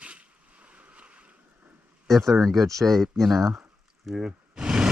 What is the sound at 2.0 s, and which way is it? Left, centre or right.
Speech, centre.